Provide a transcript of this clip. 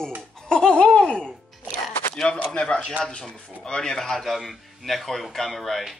Yeah. You know, I've never actually had this one before. I've only ever had neck oil, gamma ray.